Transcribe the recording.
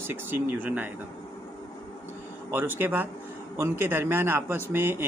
16 Newton आएगा। और उसके बाद उनके दरमियान आपस में